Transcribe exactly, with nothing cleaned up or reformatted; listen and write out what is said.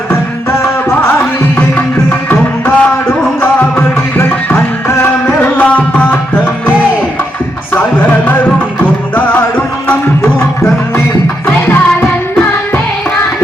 தண்டபாணி என்று கொண்டாடும் காவடிகள் அண்டமெல்லாம் ஆட்டமே, சகலரும் கொண்டாடும் நம் கூட்டமே. செய்தார்.